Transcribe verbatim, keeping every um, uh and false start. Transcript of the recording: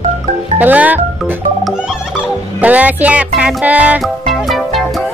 Tunggu. Tunggu, siap. Satu.